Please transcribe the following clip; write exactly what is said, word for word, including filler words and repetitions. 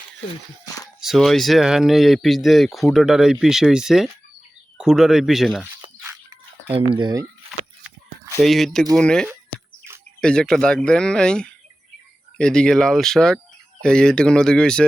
So হইছে এখানে এই পিস দিয়ে খুঁটাটার এই পিস হইছে, খুঁটার এই পিসে না, আমি দেখাই। এই হইতে কোনে এই যে একটা দাগ দেন নাই, এদিকে লাল শাক, এই হইতে কোনো ওদিকে হইছে।